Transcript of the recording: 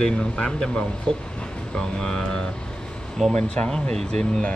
Zin 800 vòng phút, còn mô men xoắn thì zin là.